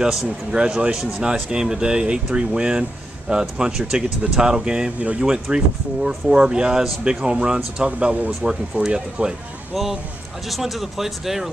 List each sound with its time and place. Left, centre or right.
0.0 s speech: centre
10.5 s speech: centre